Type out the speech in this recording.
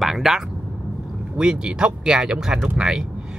Bản dark, quý anh chị thóc ra giống Khanh lúc nãy.